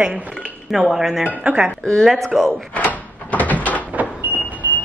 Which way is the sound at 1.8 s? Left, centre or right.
Centre.